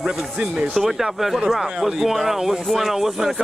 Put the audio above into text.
Representing that So what y'all finna drop? What's going on? What's going on? What's finna come?